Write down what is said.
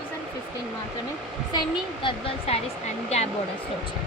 1015 మాత్రమే. Semi Gadwal saris and gap బోర్డర్స్లో వచ్చాయి.